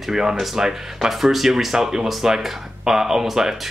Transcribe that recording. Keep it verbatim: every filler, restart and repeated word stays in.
To be honest, like my first year result, it was like uh, almost like a